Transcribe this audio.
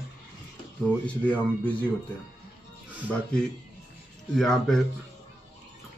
तो इसलिए हम बिज़ी होते हैं। बाकी यहाँ पे।